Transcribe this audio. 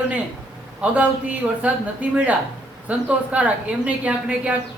અગાઉથી વરસાદ નથી મળ્યા સંતોષકારક, એમને ક્યાંક ને ક્યાંક.